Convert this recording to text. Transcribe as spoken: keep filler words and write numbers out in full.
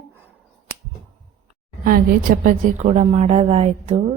ಹಾಗೆ ಚಪಾತಿ ಕೂಡ ಮಾಡೋದಾಯಿತು.